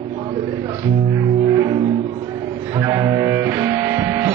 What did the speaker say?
(no speech)